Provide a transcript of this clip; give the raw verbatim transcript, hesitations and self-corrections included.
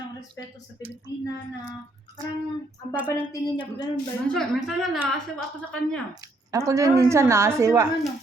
Respeto sa Pilipina na parang ang baba ng tingin niya, ganun ba yun? Minsan, minsan na naasiwa ako sa kanya. Ako din minsan naasiwa. Ano?